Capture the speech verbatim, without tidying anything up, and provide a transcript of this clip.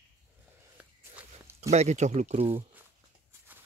ក្បែរគេចុះលោកគ្រូ។